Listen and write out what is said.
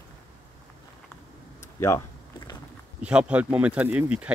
Ja, ich habe halt momentan irgendwie